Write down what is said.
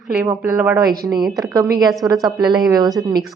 Flame आपल्याला वाढवायची नाही आहे, तर कमी गॅसवरच आपल्याला हे व्यवस्थित मिक्स.